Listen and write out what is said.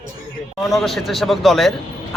মহানগর স্বেচ্ছাসেবক দলের।